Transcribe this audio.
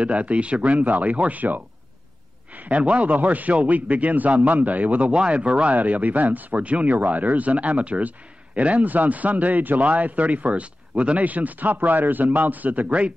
At the Chagrin Valley Horse Show. And while the Horse Show week begins on Monday with a wide variety of events for junior riders and amateurs, it ends on Sunday, July 31st, with the nation's top riders and mounts at the Great